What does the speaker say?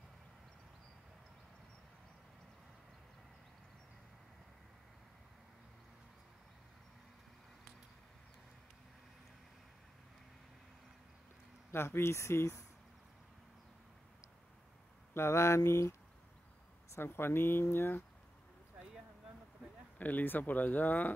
Las bicis, la Dani, San Juaniña, Elisa por allá.